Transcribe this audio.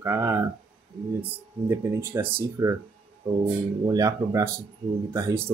Independente da cifra, ou olhar para o braço do guitarrista.